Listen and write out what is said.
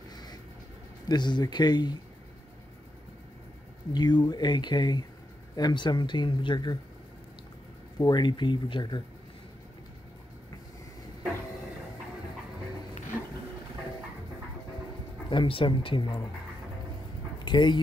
This is a KUAK M17 projector, 480p projector. M17 model.